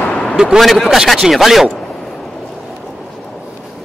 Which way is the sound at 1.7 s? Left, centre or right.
Centre.